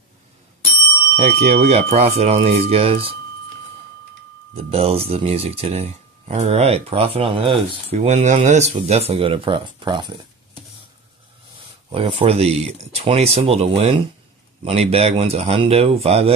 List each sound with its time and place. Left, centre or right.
1.1 s speech: right
4.6 s speech: right
11.9 s speech: right